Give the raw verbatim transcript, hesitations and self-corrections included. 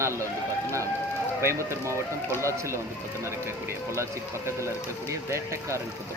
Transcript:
நாளில் வந்து பார்த்தோன்னா கோயம்புத்தூர் மாவட்டம் பொள்ளாச்சியில் வந்து பார்த்தோன்னா இருக்கக்கூடிய, பொள்ளாச்சிக்கு பக்கத்தில் இருக்கக்கூடிய வேட்டைக்காரன்.